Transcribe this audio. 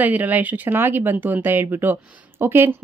ಇದ್ದೀರಲ್ಲ ಎಷ್ಟು ಚೆನ್ನಾಗಿ ಬಂತು ಅಂತ ಹೇಳ್ಬಿಟ್ಟು. ಓಕೆ.